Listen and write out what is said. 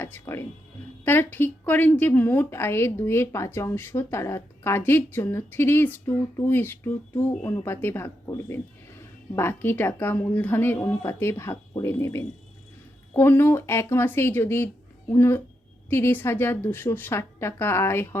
কাজ করেন। তারা ঠিক করেন যে মোট আয়ের 2-এর 5 অংশ তারা কাজের জন্য 3:2:2 অনুপাতে ভাগ করবেন। বাকি টাকা মূলধনের অনুপাতে ভাগ করে নেবেন। কোনো এক মাসেই যদি 29,260 টাকা আয় হয়।